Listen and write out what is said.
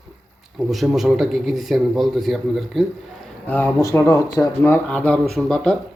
অবশ্যই মশলাটা কী কী দিচ্ছি আমি বলতেছি আপনাদেরকে। মশলাটা হচ্ছে আপনার আদা রসুন বাটা।